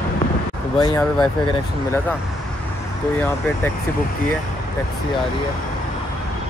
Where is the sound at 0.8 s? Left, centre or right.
Centre.